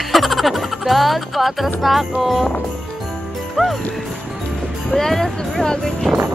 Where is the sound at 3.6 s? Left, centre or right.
Centre.